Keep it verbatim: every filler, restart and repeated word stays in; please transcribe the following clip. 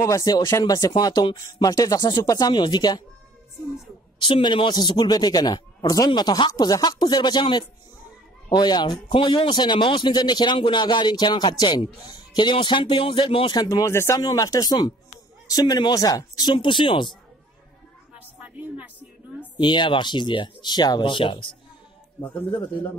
बसे ओशन बसे खुआ तुम मास्टर दक्सा सुपा चाम योस दिका सुम मैंने मौस स्कूल बेते कना रजन मत हक पुजर हक पुजर बचांग में ओ यार खो योंग से ना मौस मिन जने खेरांग गुनाहगार इन खेरांग खच्चेन खेर योंग खान पे योंग जर मौस खान पे मौस जर साम योंग मास्टर सुम सुम मैंने मौसा सुम पुसु योंग या बख्शीश दिया शाबाश शाबाश।